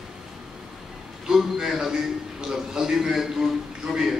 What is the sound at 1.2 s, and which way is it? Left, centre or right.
A man's voice, centre.